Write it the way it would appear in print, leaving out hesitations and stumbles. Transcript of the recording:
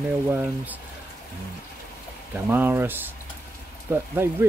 Mealworms, Gammarus, but they